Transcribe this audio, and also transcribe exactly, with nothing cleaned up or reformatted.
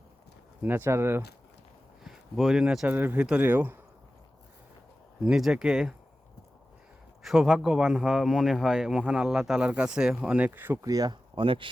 Nature, বৈরী নেচারের ভিতরেও নিজেকে সৌভাগ্যবান হয় মনে হয়। মহান আল্লাহ তালার কাছে অনেক শুক্রিয়া, অনেক।